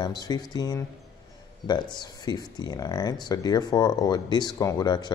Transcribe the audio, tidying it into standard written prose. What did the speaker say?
Times 15, that's 15. All right, so therefore our discount would actually